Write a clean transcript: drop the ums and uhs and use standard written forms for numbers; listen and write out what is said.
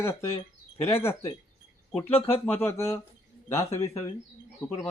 असते, फिरायचं असते. कुठलं खत महत्त्वाचं? 10-26-26 सुपर.